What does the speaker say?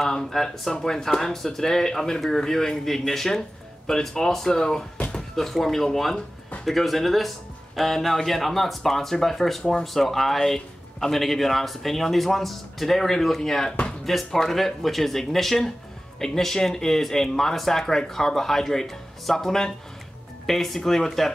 At some point in time. So today I'm going to be reviewing the Ignition, but it's also the Formula One that goes into this. And now again, I'm not sponsored by 1st Phorm, so I'm going to give you an honest opinion on these ones. Today we're going to be looking at this part of it, which is Ignition. Ignition is a monosaccharide carbohydrate supplement. Basically what that